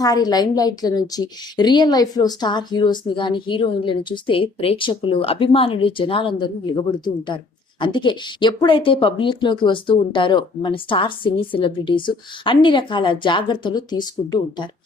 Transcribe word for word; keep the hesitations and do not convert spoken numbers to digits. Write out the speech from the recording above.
Lime లైట్ల నుంచి real life లో స్టార్ హీరోస్ ని కానీ హీరోయిన్లను చూస్తే ప్రేక్షకులు, అభిమానులు, జనాలందరూ ఎగబడుతూ ఉంటారు. అందుకే ఎప్పుడైతే పబ్లిక్ లోకి వస్తూ ఉంటారో మన స్టార్ సినీ సెలబ్రిటీస్ అన్ని రకాల జాగ్రత్తలు తీసుకుంటూ ఉంటారు.